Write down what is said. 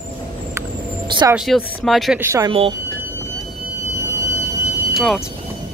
South Shields, it's my turn to shine more. Oh, it's